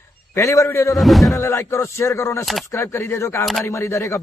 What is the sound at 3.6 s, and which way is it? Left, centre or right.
Speech, left.